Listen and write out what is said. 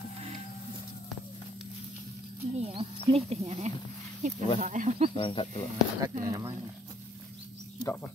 Ni ya, ni tanya ya. Ni pala ya. Angkat dulu. Angkat kena namanya. Enggak apa.